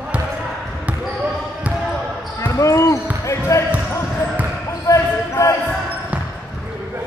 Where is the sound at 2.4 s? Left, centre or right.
Left.